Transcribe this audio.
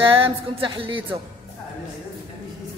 سلامتكم تحليتو.